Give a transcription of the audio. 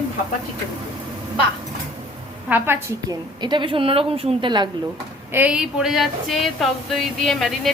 ভাপা চিকেন। বাহ, ভাপা চিকেন, এটা বেশ অন্যরকম শুনতে লাগলো। এই পড়ে যাচ্ছে টক দই দিয়ে ম্যারিনেট।